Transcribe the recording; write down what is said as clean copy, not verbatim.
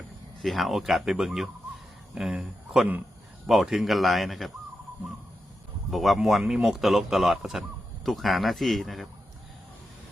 สิหาโอกาสไปเบิ่งอยู่ คนเว้าถึงกันหลายนะครับ บอกว่าม่วนมีมุกตลกตลอดว่าซั่นทุก5 นาทีนะครับ